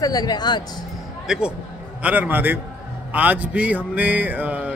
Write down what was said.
लग रहा है आज? देखो, हर हर महादेव। आज भी हमने